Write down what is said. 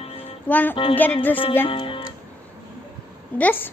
You want to get it this again? This.